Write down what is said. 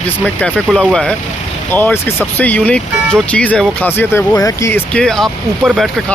जिसमें कैफ़े खुला हुआ है। और इसकी सबसे यूनिक जो चीज़ है, वो खासियत है, वो है कि इसके आप ऊपर बैठकर खा।